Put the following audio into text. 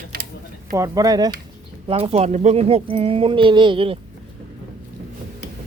ฟอร์ดบ่ได้เด้ หลังฟอร์ดนี่เบิ่งหกมุนเอเล่อยู่นี่